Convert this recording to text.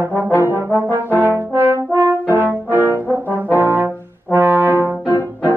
(no speech)